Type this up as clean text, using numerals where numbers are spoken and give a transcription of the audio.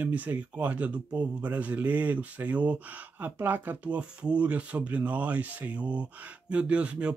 Misericórdia do povo brasileiro, Senhor. Aplaca a tua fúria sobre nós, Senhor. Meu Deus, meu